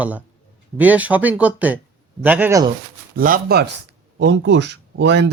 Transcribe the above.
বিয়ের শপিং করতে দেখা গেল লাভবার্ডস অঙ্কুশ ও।